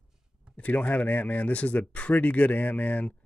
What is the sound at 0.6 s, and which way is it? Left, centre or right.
Speech, left.